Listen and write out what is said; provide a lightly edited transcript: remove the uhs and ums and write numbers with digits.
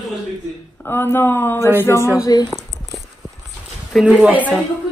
Oh non, bah, je vais en manger. Fais-nous voir ça.